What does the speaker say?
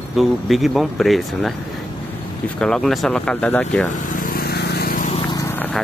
Do Big Bompreço, né? Que fica logo nessa localidade aqui, ó. A